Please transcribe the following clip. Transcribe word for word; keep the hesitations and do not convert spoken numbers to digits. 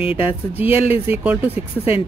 G L is equal to six centimeters.